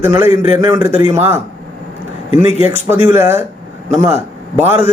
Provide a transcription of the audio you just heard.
நிலை இன்று என்னவென்று தெரியுமா? இன்னைக்கு எக்ஸ் பதிவில் நம்ம பாரத